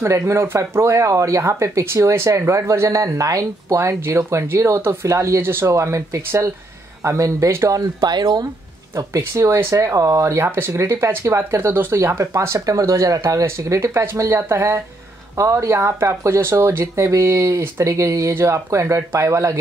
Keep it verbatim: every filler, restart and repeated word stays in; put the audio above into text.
Redmi Note five Pro है और यहाँ पे पिक्सी ओएस है, एंड्रॉयड वर्जन है nine point zero point zero. तो फिलहाल ये जो so I mean Pixel I mean based on Pie ROM, तो पिक्सी ओएस है। और यहाँ पे सिक्योरिटी पैच की बात करते हैं दोस्तों, यहाँ पे पाँच सितंबर दो हज़ार अठारह का सिक्योरिटी पैच मिल जाता है। और यहाँ पे आपको जो सो जितने भी इस तरीके ये जो आपको एंड्रॉयड पाई वाला।